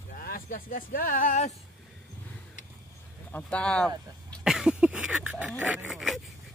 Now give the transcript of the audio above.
Gas, gas, gas, gas. Mantap.